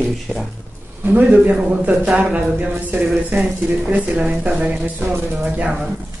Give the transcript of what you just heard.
Riuscirà. Noi dobbiamo contattarla, dobbiamo essere presenti, perché lei si è lamentata che nessuno la chiama.